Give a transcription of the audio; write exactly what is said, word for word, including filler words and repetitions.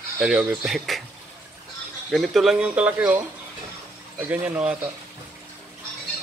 Area of effect. Ganito lang yung kalaki, oh. Ah, ganyan, oh, ata.